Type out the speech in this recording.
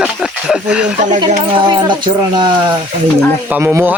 Ito po yung talagang natural na Pamumuhay.